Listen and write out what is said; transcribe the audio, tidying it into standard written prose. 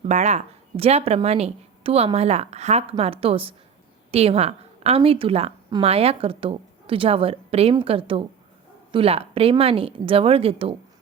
बाळा, ज्याप्रमाणे तू आम्हाला हाक मारतोस तेव्हा आम्ही तुला माया करतो, तुझ्यावर प्रेम करतो, तुला प्रेमाने जवळ घेतो.